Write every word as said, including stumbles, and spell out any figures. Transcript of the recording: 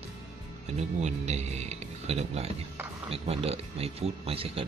Ấn nút nguồn để khởi động lại nhé. Mời các bạn đợi mấy phút máy sẽ khởi động.